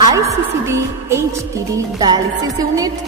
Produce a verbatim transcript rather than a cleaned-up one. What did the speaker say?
I C C D, H D D, dialysis unit.